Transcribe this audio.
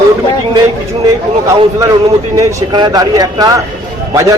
Board meeting নেই, কিছু নেই, কোনো কাউন্সিলরের অনুমতি নেই, সেখানে দাঁড়িয়ে একটা বাজার।